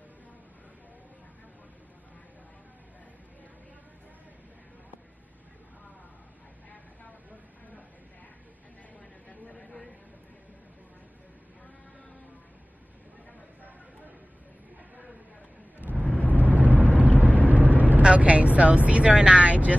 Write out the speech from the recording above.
Okay, so Caesar and I just